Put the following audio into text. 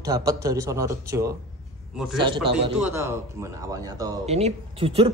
Dapat dari Sonorejo. Modelnya seperti itu atau gimana awalnya atau? Ini jujur